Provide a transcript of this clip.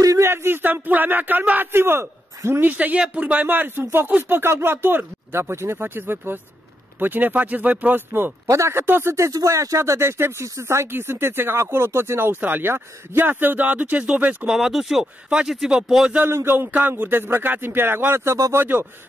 Nu există în pula mea, calmați-vă! Sunt niște iepuri mai mari, sunt făcuți pe calculator. Dar pe cine faceți voi prost? Pe cine faceți voi prost, mă? Păi dacă toți sunteți voi așa de deștepți și sanchi sunteți acolo toți în Australia, ia să aduceți dovezi cum am adus eu. Faceți-vă poză lângă un cangur dezbrăcați în pielea goală să vă văd eu.